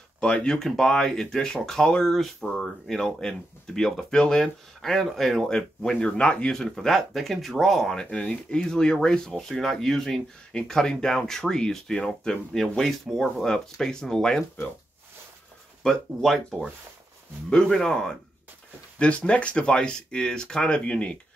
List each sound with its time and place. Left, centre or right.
0.2 s speech: centre
0.6 s speech: centre
8.0 s speech: centre
15.8 s speech: centre
17.6 s speech: centre
18.9 s speech: left